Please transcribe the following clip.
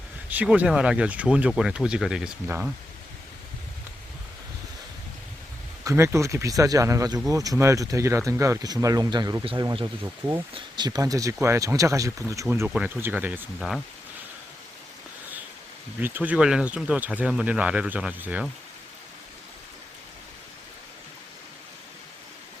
시골 생활하기 아주 좋은 조건의 토지가 되겠습니다. 금액도 그렇게 비싸지 않아 가지고 주말 주택이라든가 이렇게 주말 농장 이렇게 사용하셔도 좋고, 집 한 채 짓고 아예 정착하실 분도 좋은 조건의 토지가 되겠습니다. 위 토지 관련해서 좀 더 자세한 문의는 아래로 전화주세요.